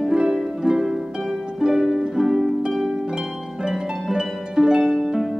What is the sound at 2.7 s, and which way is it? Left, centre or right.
Harp, centre.